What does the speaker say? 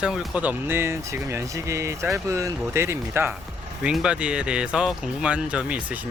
볼 것 없는 지금 연식이 짧은 모델입니다. Wing body에 대해서 궁금한 점이 있으시면